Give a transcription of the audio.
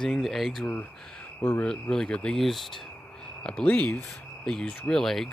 The eggs were really good. They used, I believe, they used real eggs.